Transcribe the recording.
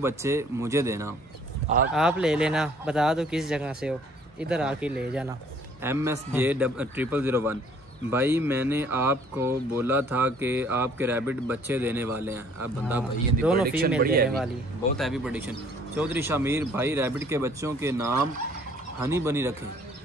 बच्चे मुझे देना। आप ले लेना, बता दो किस जगह से हो, इधर आके ले जाना। MSJ0001 भाई मैंने आपको बोला था कि आपके रैबिट बच्चे देने वाले हैं। अब बंदा भाई दोनों फीमेल देने वाली, बहुत हैवी प्रेडिक्शन। चौधरी शामीर भाई रैबिट के बच्चों के नाम हनी बनी रखें।